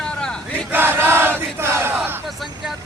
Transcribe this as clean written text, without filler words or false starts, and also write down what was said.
ಅಲ್ಪಸಂಖ್ಯಾತ.